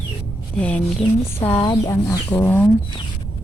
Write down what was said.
Then kinisad ang akong.